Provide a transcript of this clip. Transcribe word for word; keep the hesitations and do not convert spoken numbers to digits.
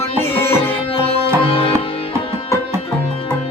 নির্মল।